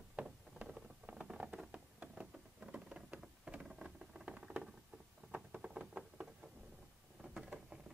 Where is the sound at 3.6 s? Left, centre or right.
Centre.